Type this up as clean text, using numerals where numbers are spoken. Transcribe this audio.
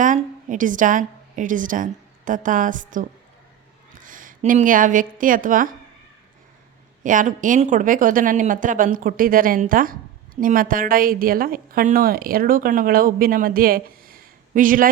Done, it is done, it is done. ತಥಾಸ್ತು. ನಿಮಗೆ ಆ ವ್ಯಕ್ತಿ ಅಥವಾ ಯಾರು ಏನು ಕೊಡಬೇಕು ಅದನ್ನು ನಿಮ್ಮ ಹತ್ರ ಬಂದು ಕೊಟ್ಟಿದ್ದಾರೆ ಅಂತ ನಿಮ್ಮ ಥರ್ಡ್ I ಇದೆಯಲ್ಲ, ಕಣ್ಣು, ಎರಡೂ ಕಣ್ಣುಗಳ ಹುಬ್ಬಿನ ಮಧ್ಯೆ ವಿಜುವಲೈಸ್.